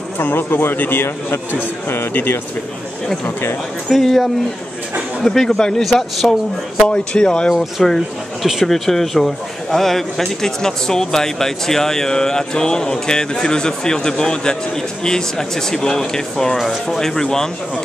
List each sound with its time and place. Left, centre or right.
0.2 s a man's voice: left
4.0 s a man's voice: centre
6.9 s a man's voice: centre